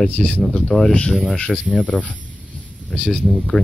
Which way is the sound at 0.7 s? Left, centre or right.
Left.